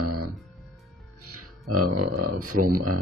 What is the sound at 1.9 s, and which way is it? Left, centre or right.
Speech, right.